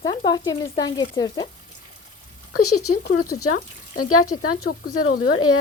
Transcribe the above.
Bahçemizden getirdim. Kış için kurutacağım. Gerçekten çok güzel oluyor. Eğer